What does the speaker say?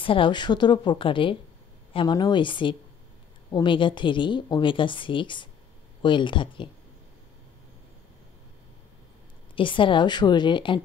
এছাড়াও 17 প্রকারের amino acid, omega-3, omega-6 oil থাকে। এছাড়াও শরীরের।